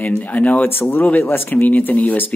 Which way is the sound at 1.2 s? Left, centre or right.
Left.